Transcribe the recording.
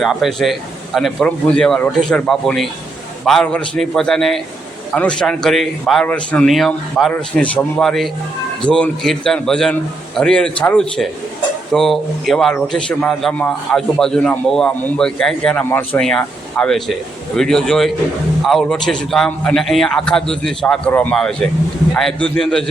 આપે છે. અને પરમ પૂજ્ય એવા લોટેશ્વર બાપુની 12 વર્ષની પોતાને અનુષ્ઠાન કરી, 12 વર્ષનો નિયમ, 12 વર્ષની સોમવારે ધૂન, કીર્તન, ભજન હરિહર ચાલુ જ છે. તો એવા લોટેશ્વર મહાધામમાં આજુબાજુના મહુવા, મુંબઈ, ક્યાં ક્યાંના માણસો અહીંયા આવે છે. વિડીયો જોઈ આવું લોટેશ્વર ધામ. અને અહીંયા આખા દૂધની ચા કરવામાં આવે છે. અહીંયા દૂધની અંદર.